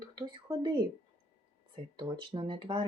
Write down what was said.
Хтось ходив. Це точно не тварина.